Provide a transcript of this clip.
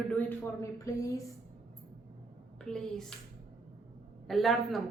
Do it for me, please, please. എല്ലായിടത്തും നമുക്ക്.